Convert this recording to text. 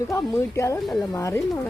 Come കിട്ടിയാലുണ്ടല്ലോ മാറി.